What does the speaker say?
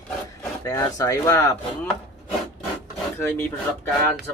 แต่อาศัยว่าผม เคยมีประสบการณ์